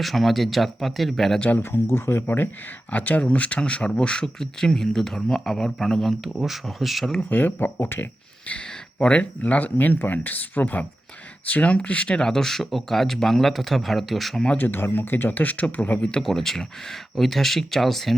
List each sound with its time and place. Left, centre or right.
0.0 s speech: centre
1.5 s speech: left
2.9 s speech: left; by 7.1 s centre
7.3 s speech: left
8.4 s speech: left; by 14.4 s centre
14.6 s speech: left
16.2 s speech: centre